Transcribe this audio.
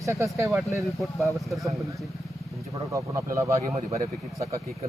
कसं काय वाटलं रिपोर्ट बावस्कर कंपनीचे? तुमचे प्रोडक्ट वापरून आपल्याला बागेमध्ये बऱ्यापैकी चकाकी.